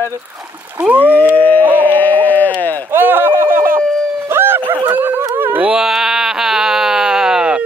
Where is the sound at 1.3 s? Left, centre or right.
Left.